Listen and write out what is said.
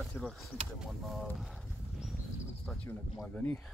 Fraților, suntem în stațiune, cum ar veni.